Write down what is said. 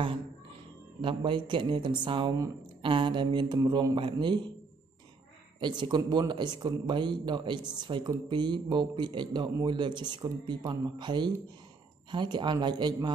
បាទដើម្បីគណនាកន្សោម A ដែលមានទម្រង់បែបនេះ x ស្វ័យគុណ4ដក x ស្វ័យគុណ3ដក x ស្វ័យគុណ2បូក 2x ដក1លើកជាស្វ័យគុណ2020ហើយគេឲ្យតម្លៃ x មក។